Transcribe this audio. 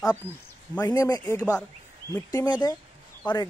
आप महीने में एक बार मिट्टी में दें और एक।